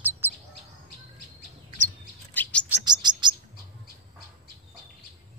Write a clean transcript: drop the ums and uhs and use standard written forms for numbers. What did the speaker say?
(no speech)